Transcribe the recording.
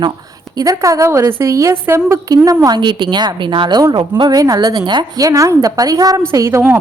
இதற்காக ஒரு சிறிய செம்பு கிண்ணம் வாங்கிட்டீங்க அப்படின்னாலும் ரொம்பவே நல்லதுங்க. ஏன்னா இந்த பரிகாரம் செய்தோம்.